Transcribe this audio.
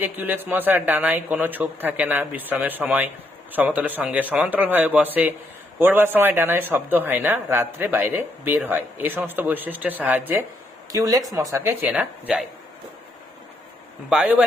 Culex মশার ডানায় কোনো ছোপ থাকে না, বিশ্রামের সময় সমতলের সঙ্গে সমান্তরালভাবে বসে, ওড়বার সময় ডানায় শব্দ হয় না, রাত্রে বাইরে বের হয়। এই সমস্ত বৈশিষ্ট্যের সাহায্যে কিউলেক্স মশাকে চেনা যায়। বায়ুবাহী।